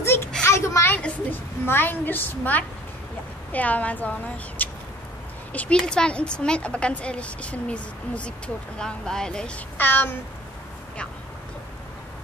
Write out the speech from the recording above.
Musik allgemein ist nicht mein Geschmack. Ja, meins auch nicht. Ich spiele zwar ein Instrument, aber ganz ehrlich, ich finde Musik tot und langweilig. Ja.